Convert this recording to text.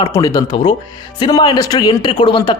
ಮಾಡ್ಕೊಂಡಿದ್ದಂಥವ್ರು. Cinema ಇಂಡಸ್ಟ್ರಿಗೆ entry ಕೊಡುವಂತ.